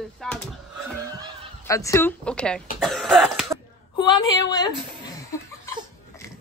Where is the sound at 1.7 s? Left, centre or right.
Centre.